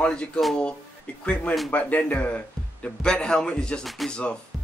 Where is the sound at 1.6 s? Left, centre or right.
Centre.